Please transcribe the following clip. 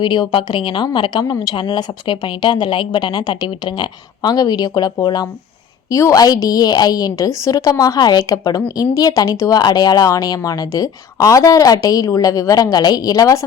Video பார்க்குறீங்கன்னா மறக்காமல் நம்ம சேனலை சப்ஸ்கிரைப் பண்ணிவிட்டு அந்த லைக் பட்டனை தட்டி விட்டுருங்க. வாங்க வீடியோக்குள்ளே போகலாம். UIDAI என்று சுருக்கமாக அழைக்கப்படும் இந்திய தனித்துவ அடையாள ஆணையமானது ஆதார் அட்டையில் உள்ள விவரங்களை இலவச.